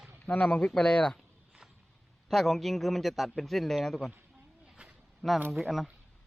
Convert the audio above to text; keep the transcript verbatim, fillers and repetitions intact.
นั่นนะบังฟิกไปเลยล่ะ ถ้าของจริงคือมันจะตัดเป็นเส้นเลยนะทุกคน นั่นบังฟิกอันนั้น